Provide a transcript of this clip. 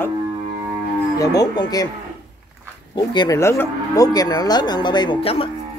Giờ 4 con kem, 4 kem này lớn lắm, 4 kem này nó lớn hơn ba b một chấm á.